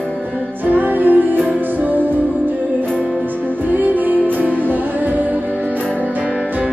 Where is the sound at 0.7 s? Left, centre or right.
Right.